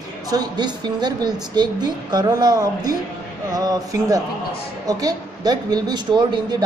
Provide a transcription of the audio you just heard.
So this finger will take the corona of the finger. Okay, that will be stored in the